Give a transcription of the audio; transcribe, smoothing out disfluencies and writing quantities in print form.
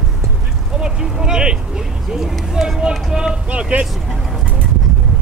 Hey, what are you doing? Come on, kids.